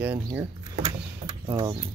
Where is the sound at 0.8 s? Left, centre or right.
Centre.